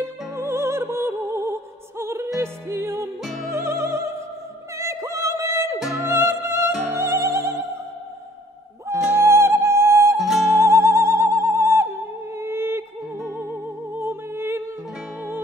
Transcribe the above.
Barbaro saresti amor, me come in barbaro, barbaro, me come in.